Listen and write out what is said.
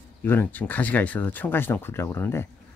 이거는 지금 가시가 있어서 청가시덩쿨이라고 그러는데.